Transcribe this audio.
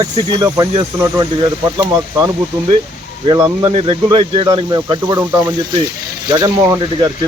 సిటీలో పనిచేస్తున్నటువంటి వీరి పట్ల మాకు సానుభూతి ఉంది. వీళ్ళందరినీ రెగ్యులరైజ్ చేయడానికి మేము కట్టుబడి ఉంటామని చెప్పి జగన్మోహన్ రెడ్డి గారు.